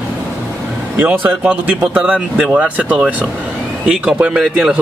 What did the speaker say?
Y vamos a ver cuánto tiempo tarda en devorarse todo eso. Y como pueden ver, ahí tienen los